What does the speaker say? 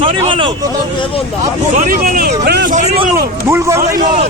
Sorry বলো, sorry বলো, sorry বলো, ভুল করবেন না।